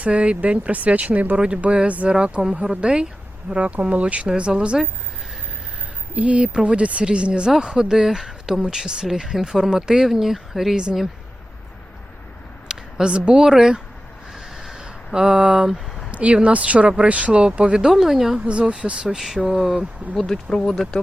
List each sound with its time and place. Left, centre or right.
0.0 s speech: centre
6.1 s speech: right; by 10.8 s centre
12.6 s speech: centre
14.3 s a sound: centre
16.1 s a woman's voice: right
18.4 s speech: centre
20.1 s speech: centre